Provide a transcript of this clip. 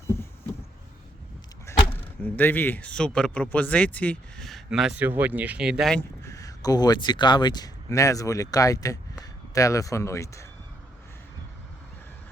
Дві супер пропозиції на сьогоднішній день. Кого цікавить, не зволікайте, телефонуйте.